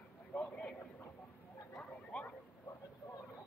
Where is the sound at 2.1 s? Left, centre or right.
Centre.